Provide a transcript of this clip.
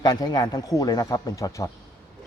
การใช้งานทั้งคู่เลยนะครับ เป็นช็อตๆ